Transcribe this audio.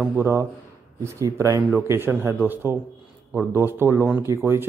इसकी prime location है दोस्तों। और दोस्तों लोन की कोई।